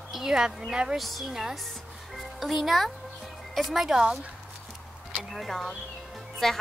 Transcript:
You have never seen us. Lena is my dog and her dog. Say